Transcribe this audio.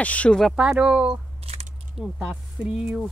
A chuva parou, não tá frio.